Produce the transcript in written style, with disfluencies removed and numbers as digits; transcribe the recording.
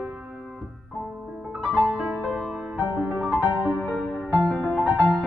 (no speech)